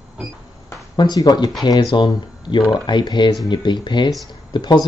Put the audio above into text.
Once you've got your pairs on, your A pairs and your B pairs, the